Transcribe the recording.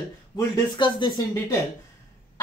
We'll discuss this in detail.